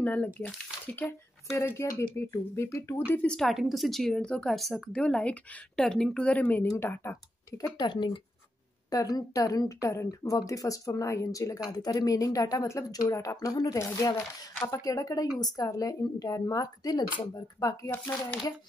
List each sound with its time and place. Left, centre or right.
0.0 s speech: left
1.5 s speech: left
3.3 s speech: centre; by 7.2 s left
7.5 s speech: left
8.9 s a woman's voice: left
11.7 s a woman's voice: left
13.7 s a woman's voice: left
17.9 s speech: left